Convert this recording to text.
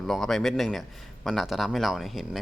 ลงเข้าไปเม็ดหนึ่งเนี่ยมันอาจจะทำให้เราเนี่ยเห็นใน